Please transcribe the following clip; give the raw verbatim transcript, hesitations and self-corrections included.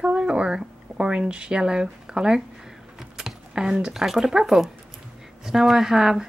Color or orange yellow color, and I got a purple. So now I have